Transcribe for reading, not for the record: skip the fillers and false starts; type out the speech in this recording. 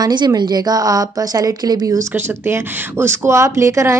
आसानी से मिल जाएगा, आप सैलेड के लिए भी यूज़ कर सकते हैं। उसको आप लेकर आएँ।